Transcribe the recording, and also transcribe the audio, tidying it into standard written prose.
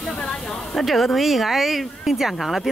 那这个东西应该挺健康的，比。